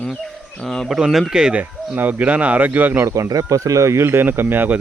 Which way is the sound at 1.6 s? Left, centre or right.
Right.